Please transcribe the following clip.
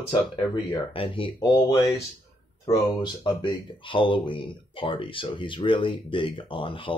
Up every year, and he always throws a big Halloween party. So he's really big on Halloween.